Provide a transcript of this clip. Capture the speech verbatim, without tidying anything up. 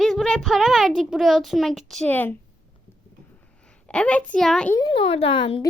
Biz buraya para verdik buraya oturmak için. Evet ya, inin oradan.